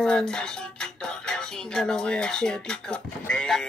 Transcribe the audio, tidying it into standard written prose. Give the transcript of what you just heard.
Got no ass, she a D cup.